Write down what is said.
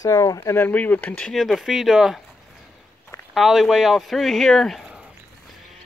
So, and then we would continue to feed the alleyway out through here.